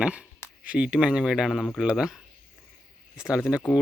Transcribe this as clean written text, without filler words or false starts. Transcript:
Sheet മേഞ്ഞ വീടാണ് നമുക്കുള്ളത്. ഈ സ്ഥലത്തിന്റെ.